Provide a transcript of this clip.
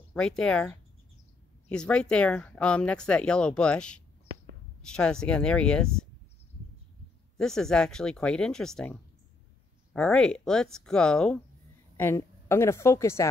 Right there. He's right there, next to that yellow bush. Let's try this again. There he is. This is actually quite interesting. All right, let's go. And I'm going to focus out.